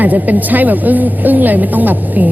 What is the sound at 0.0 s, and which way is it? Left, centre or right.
A woman's voice, right.